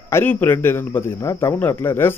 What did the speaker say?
அறிவிப்பு 2 என்னென்னு பார்த்தீங்கன்னா, தமிழ்நாட்டில் ரேஷன்